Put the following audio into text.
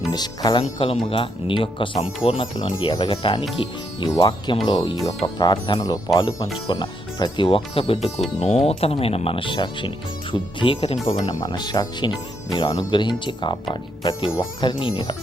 నిష్కలంకలముగా నీ యొక్క సంపూర్ణతలోనికి ఎదగటానికి ఈ వాక్యంలో, ఈ యొక్క ప్రార్థనలో పాలు పంచుకున్న ప్రతి ఒక్క బిడ్డకు నూతనమైన మనస్సాక్షిని, శుద్ధీకరింపబడిన మనస్సాక్షిని మీరు అనుగ్రహించి కాపాడి ప్రతి ఒక్కరిని నీ.